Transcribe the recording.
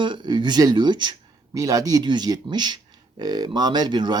153, miladi 770, Mamer bin